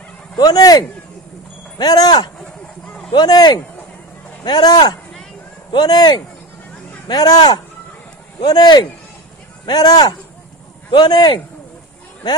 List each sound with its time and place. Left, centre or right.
0.4 s speech: left
4.5 s speech: left
7.1 s speech: left